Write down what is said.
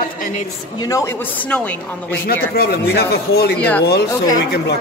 And it's, you know, it was snowing on the way here. It's not a problem. We have a hole in the wall, so we can block.